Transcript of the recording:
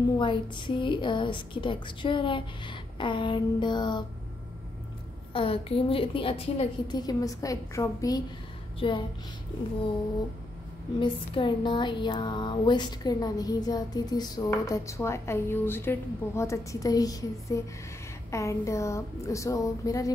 White सी इसकी texture है and क्योंकि मुझे इतनी अच्छी लगी थी कि मैं इसका एक ड्रॉप भी जो है वो मिस करना या वेस्ट करना नहीं चाहती थी। So that's why I used it बहुत अच्छी तरीके से। एंड सो मेरा।